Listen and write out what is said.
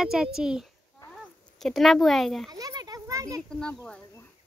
चाची कितना बुआएगा? इतना बुआएगा।